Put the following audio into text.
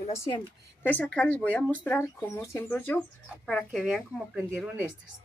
La siembro. Entonces acá les voy a mostrar cómo siembro yo para que vean cómo prendieron estas.